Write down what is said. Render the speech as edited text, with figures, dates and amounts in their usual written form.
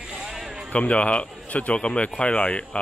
咁就出咗咁嘅規例。